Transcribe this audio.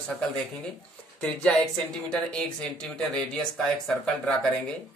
Circle देखेंगे। त्रिज्या 1 centimetre 1 centimetre radius का एक सर्कल ड्रा करेंगे।